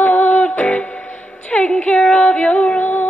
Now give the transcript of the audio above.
Taking care of your own.